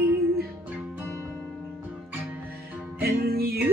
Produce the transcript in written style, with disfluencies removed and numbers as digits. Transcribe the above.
And you.